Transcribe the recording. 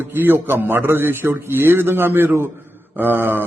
ఒక మర్డర్ చేసేవాడికి ఏ విధంగా మీరు?